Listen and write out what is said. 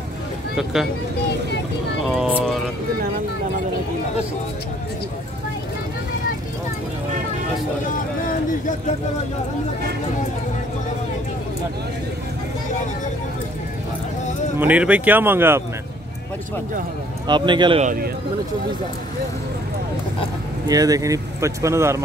कक्का। और मुनीर भाई क्या मांगा आपने? 55,000। आपने क्या लगा दिया? मैंने 24,000। ये देखें जी 55,000।